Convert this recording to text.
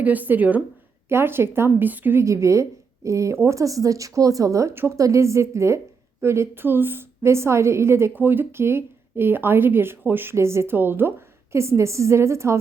Gösteriyorum. Gerçekten bisküvi gibi, ortası da çikolatalı, çok da lezzetli. Böyle tuz vesaire ile de koyduk ki ayrı bir hoş lezzeti oldu. Kesinlikle sizlere de tavsiye.